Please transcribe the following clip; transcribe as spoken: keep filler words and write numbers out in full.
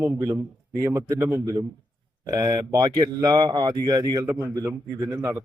മുമ്പിലും നിയമത്തിന്റെ മുമ്പിലും ഏഹ് ബാക്കി എല്ലാ ആധികാരികളുടെ മുമ്പിലും ഇതിന് നട.